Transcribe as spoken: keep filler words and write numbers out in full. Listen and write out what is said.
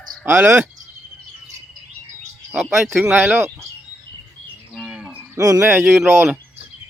ไปเลย เขาไปถึงไหนแล้ว นู่นแม่ยืนรอน่ะ